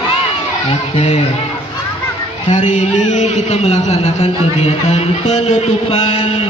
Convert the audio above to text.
Oke. Hari ini kita melaksanakan kegiatan penutupan.